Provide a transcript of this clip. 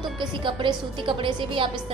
तो किसी कपड़े, सूती कपड़े से भी आप इस तरह।